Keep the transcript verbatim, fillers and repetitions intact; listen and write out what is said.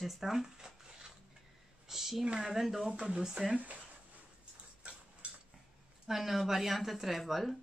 Acesta. Și mai avem două produse în variantă travel.